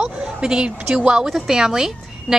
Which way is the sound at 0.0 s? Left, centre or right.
Centre.